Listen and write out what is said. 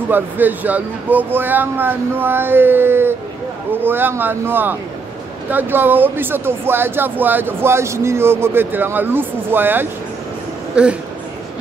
Bave jaloux, bokoyanga noa e, okoyanga noa. Tajwa o biso to voyage, voyage, voyage nini oyo ngobetelanga lufu voyage eh.